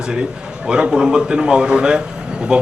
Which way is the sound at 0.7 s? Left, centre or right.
Centre.